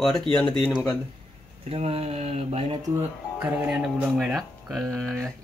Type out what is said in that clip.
ඔයාට කියන්න තියෙන්නේ මොකද්ද? ඇත්තටම බය නැතුව කරගෙන යන්න පුළුවන් වැඩක්.